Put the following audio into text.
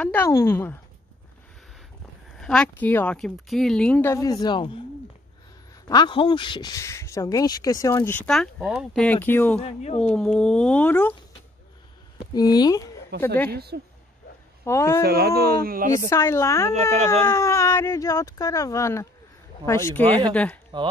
Cada uma. Aqui, ó, que linda visão. Arronches. Se alguém esqueceu onde está, tem aqui o muro. E cadê? Olha, e sai lá na área de autocaravana. À esquerda.